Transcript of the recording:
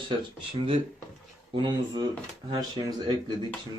Arkadaşlar şimdi unumuzu, her şeyimizi ekledik. Şimdi